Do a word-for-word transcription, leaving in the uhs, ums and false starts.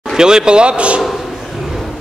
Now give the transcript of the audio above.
Filipe Lopes.